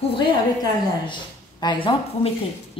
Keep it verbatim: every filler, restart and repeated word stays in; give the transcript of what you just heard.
Couvrez avec un linge. Par exemple, vous mettez.